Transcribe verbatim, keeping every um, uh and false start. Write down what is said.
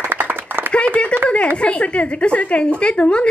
はい、ということで、早速自己紹介に行きたいと思うんです。